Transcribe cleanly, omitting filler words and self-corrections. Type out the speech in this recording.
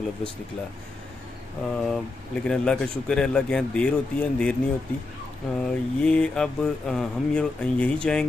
मुलव्विस निकला। लेकिन अल्लाह का शुक्र है, अल्लाह के यहाँ देर होती है, अंधेर नहीं होती। ये अब हम यही चाहेंगे।